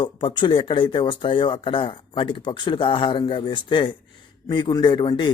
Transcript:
పక్షులు ఎక్కడైతే వస్తాయో అక్కడ వాటికి పక్షులకు ఆహారంగా వేస్తే మీకుండేటువంటి.